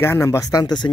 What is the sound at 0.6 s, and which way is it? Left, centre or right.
Speech, left.